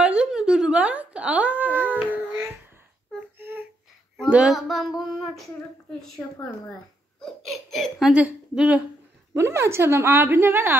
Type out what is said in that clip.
Gördün mü Duru bak. Aa. Dur. Vallahi ben bununla çürük bir şey yaparım. He. Hadi Duru. Bunu mu açalım? Abine ver.